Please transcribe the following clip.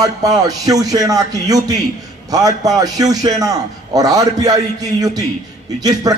भाजपा शिवसेना की युति, भाजपा शिवसेना और आरपीआई की युति, जिस प्रकार।